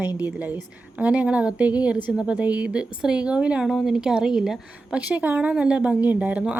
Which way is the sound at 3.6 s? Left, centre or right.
Centre.